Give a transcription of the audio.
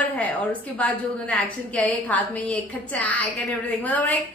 है। और उसके बाद जो उन्होंने एक्शन किया, एक हाथ में ये खच्चा एंड एवरीथिंग, मतलब लाइक।